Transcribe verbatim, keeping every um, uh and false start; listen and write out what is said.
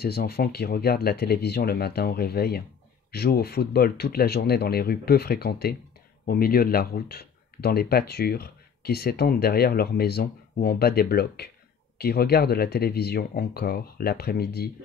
Ces enfants qui regardent la télévision le matin au réveil, jouent au football toute la journée dans les rues peu fréquentées, au milieu de la route, dans les pâtures qui s'étendent derrière leurs maisons ou en bas des blocs, qui regardent la télévision encore, l'après-midi.